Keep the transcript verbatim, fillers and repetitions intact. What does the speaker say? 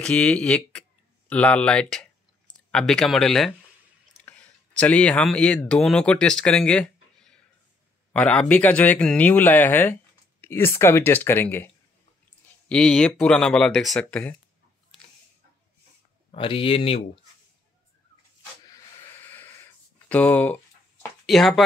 देखिए एक लाल लाइट अभी का मॉडल है। चलिए हम ये दोनों को टेस्ट करेंगे और अभी का जो एक न्यू लाया है इसका भी टेस्ट करेंगे। ये ये पुराना वाला देख सकते हैं और ये न्यू। तो यहाँ पर।